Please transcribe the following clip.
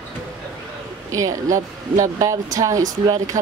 Yeah, the bib tongue is red color.